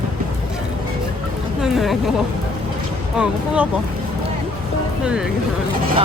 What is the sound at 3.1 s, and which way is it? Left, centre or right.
Speech, centre.